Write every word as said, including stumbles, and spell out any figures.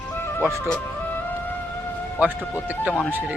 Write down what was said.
কষ্ট কষ্ট প্রত্যেকটা মানুষেরই।